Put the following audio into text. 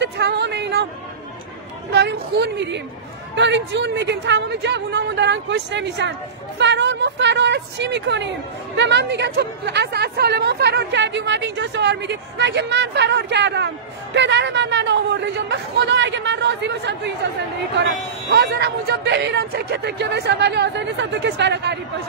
تمام اینا داریم خون می‌دیم، داریم جون می‌دیم، تمام جوونامون دارن کشته می‌شن. فرار، ما فرار از چی می‌کنیم؟ به من می‌گن تو از طالبان فرار کردی اومدی اینجا شعار می‌دی. مگه من فرار کردم؟ پدر من منو آورده اینجا. به خدا اگه من راضی باشم تو اینجا زندگی کنم، حاضرم اونجا بمیرم، تکه تکه بشم، ولی حاضر نیستم تو کشور غریب باشم.